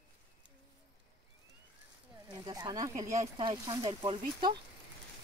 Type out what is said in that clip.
Mientras Juan Ángel ya está echando el polvito.